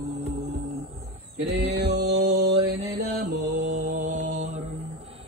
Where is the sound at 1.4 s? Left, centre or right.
Right.